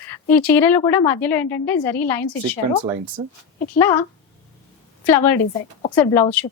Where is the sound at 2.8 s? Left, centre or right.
Right.